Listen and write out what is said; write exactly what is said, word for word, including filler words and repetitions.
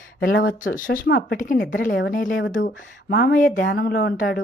వెళ్ళవచ్చు. సుష్మ అప్పటికి నిద్ర లేవనే లేవదు. మామయ్య ధ్యానంలో ఉంటాడు.